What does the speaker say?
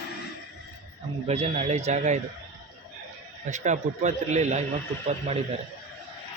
ನಮ್ಮ ಗಜನ ಹಳೆ ಜಾಗ ಇದು. ಫಸ್ಟ್ ಆ ಫುಟ್ಪಾತ್ ಇರಲಿಲ್ಲ, ಇವಾಗ ಫುಟ್ಪಾತ್ ಮಾಡಿದ್ದಾರೆ.